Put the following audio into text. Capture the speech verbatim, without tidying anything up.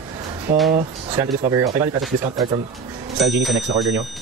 Uh, scan to discover uh, five hundred pesos discount card from Style Genie sa next na order nyo.